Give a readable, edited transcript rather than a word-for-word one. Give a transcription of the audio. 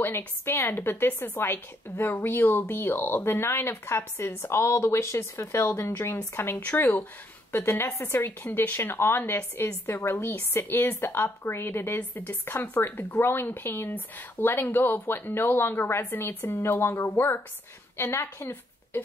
And expand, but this is like the real deal. The Nine of Cups is all the wishes fulfilled and dreams coming true. But the necessary condition on this is the release. It is the upgrade. It is the discomfort, the growing pains, letting go of what no longer resonates and no longer works. And that can